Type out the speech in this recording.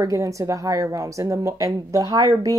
Get into the higher realms, and the higher beings.